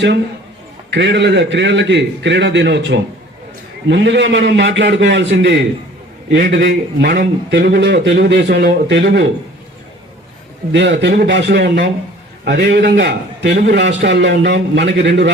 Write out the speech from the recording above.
క్రీడలకి క్రీడా దినోత్సవం. ముందుగా మనం మాట్లాడుకోవాల్సింది ఏంటిది? మనం తెలుగుదేశంలో తెలుగు భాషలో ఉన్నాం. అదేవిధంగా తెలుగు రాష్ట్రాల్లో ఉన్నాం. మనకి రెండు.